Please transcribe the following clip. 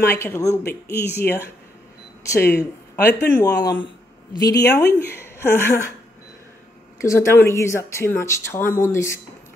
Make it a little bit easier to open while I'm videoing, because I don't want to use up too much time on this.